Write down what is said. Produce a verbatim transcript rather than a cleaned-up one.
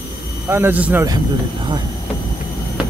أنا جزنا والحمد لله.